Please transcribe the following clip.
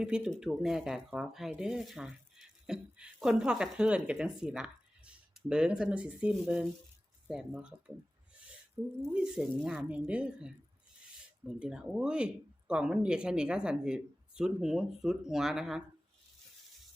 ผิดๆถูกๆแหน่ก็ขออภัยเด้อค่ะ คนพอกระเทินก็จั่งซี้ล่ะ เบิ่ง สาวนุชสิซิมเบิ่ง แซ่บบ่ข้าวปุ้น อุ้ย เส้นงามแฮงเด้อค่ะ เบิ่งติล่ะ โอ้ย กล้องมันเดียแค่นี้ก็สั่นสิสุดหูสุดหัวนะคะ